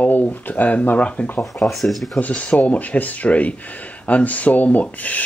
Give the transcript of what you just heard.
Involved my wrapping cloth classes because there's so much history and so much.